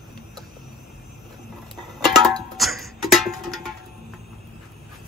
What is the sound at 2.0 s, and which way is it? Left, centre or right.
Music, centre.